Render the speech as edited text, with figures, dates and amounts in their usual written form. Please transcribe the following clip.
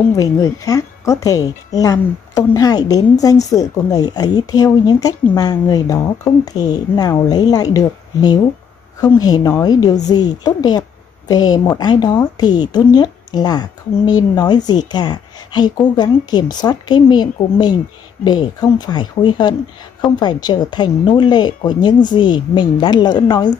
Về người khác có thể làm tổn hại đến danh dự của người ấy theo những cách mà người đó không thể nào lấy lại được. Nếu không hề nói điều gì tốt đẹp về một ai đó thì tốt nhất là không nên nói gì cả, hay cố gắng kiểm soát cái miệng của mình để không phải hối hận, không phải trở thành nô lệ của những gì mình đã lỡ nói.